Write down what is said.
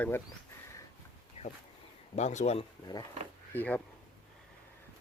หมด ครับ บางส่วนเดี๋ยวนะพี่ครับ